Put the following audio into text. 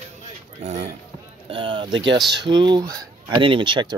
The Guess Who. I didn't even check the